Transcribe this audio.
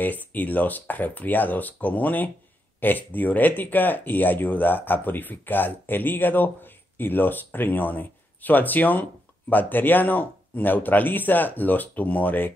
Y los resfriados comunes. Es diurética y ayuda a purificar el hígado y los riñones. Su acción bacteriana neutraliza los tumores.